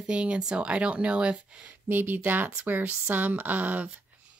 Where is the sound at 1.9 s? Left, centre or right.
Right.